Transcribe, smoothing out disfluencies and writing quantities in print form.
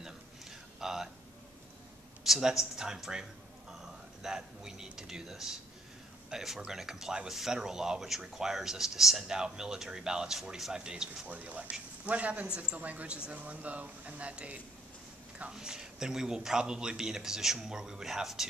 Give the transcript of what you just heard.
Them. So that's the time frame that we need to do this if we're going to comply with federal law, which requires us to send out military ballots 45 days before the election. What happens if the language is in limbo and that date comes? Then we will probably be in a position where we would have to